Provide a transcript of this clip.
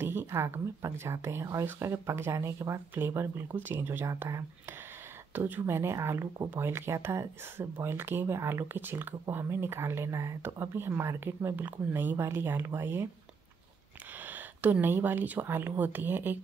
ही आग में पक जाते हैं और इसका जब पक जाने के बाद फ्लेवर बिल्कुल चेंज हो जाता है। तो जो मैंने आलू को बॉईल किया था, इस बॉईल किए हुए आलू के छिलके को हमें निकाल लेना है। तो अभी हम मार्केट में बिल्कुल नई वाली आलू आई है। तो नई वाली जो आलू होती है, एक